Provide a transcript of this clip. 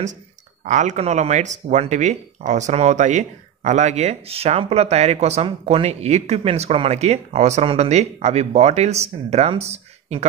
ఆల్కనోలమైడ్స్ వంటివి అవసరమవుతాయి. అలాగే షాంపూల తయారీ కోసం కొన్ని ఎక్విప్మెంట్స్ కూడా మనకి అవసరం ఉంటుంది. అవి బాటిల్స్, డ్రమ్స్, ఇంకా.